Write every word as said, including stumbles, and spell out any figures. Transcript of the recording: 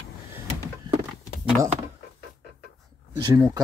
Là, j'ai mon